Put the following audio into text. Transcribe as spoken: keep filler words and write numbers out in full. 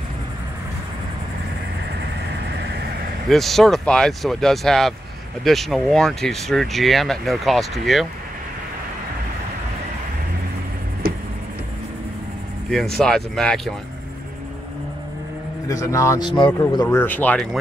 It is certified, so it does have additional warranties through G M at no cost to you. The inside's immaculate. It is a non-smoker with a rear sliding window.